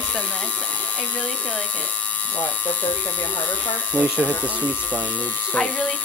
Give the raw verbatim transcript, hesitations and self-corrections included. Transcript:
Than this. I really feel like it. What? That there's gonna be a harder part? No, you should hit the sweet spot and I really.